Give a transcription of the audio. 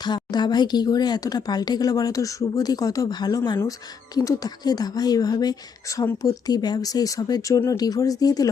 দাভাই কী করে এতটা পাল্টে গেল বলো তো? শুভদি কত ভালো মানুষ, কিন্তু তাকে দাভাই এভাবে সম্পত্তি, ব্যবসা এসবের জন্য ডিভোর্স দিয়ে দিল।